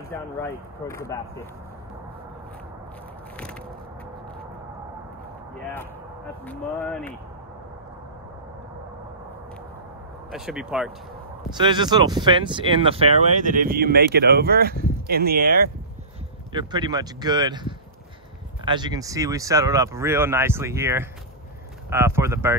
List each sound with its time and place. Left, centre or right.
0.1 s speech: centre
6.4 s speech: centre
10.3 s speech: centre
11.5 s speech: centre; by 15.7 s right
16.5 s speech: centre